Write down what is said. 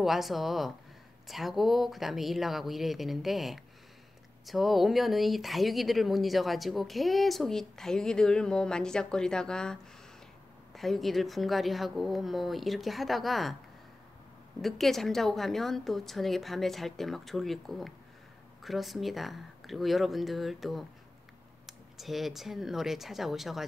와서 자고 그 다음에 일 나가고 이래야 되는데, 저 오면은 이 다육이들을 못 잊어가지고 계속 이 다육이들 뭐 만지작거리다가 다육이들 분갈이하고 뭐 이렇게 하다가 늦게 잠자고 가면 또 저녁에 밤에 잘 때 막 졸리고 그렇습니다. 그리고 여러분들 또 제 채널에 찾아오셔가지고.